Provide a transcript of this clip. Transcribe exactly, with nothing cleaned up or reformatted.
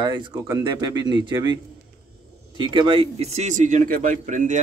है इसको कंधे पे भी, नीचे भी, ठीक है भाई। इसी सीजन के भाई परिंदे।